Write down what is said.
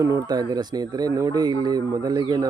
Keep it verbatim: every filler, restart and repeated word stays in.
ನೋಡ್ತಾ ಇದ್ದೀರಾ ಸ್ನೇಹಿತರೆ, ನೋಡಿ ಇಲ್ಲಿ ಮೊದಲಿಗೆ ನಾವು.